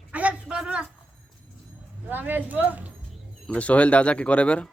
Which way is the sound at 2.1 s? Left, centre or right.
Right.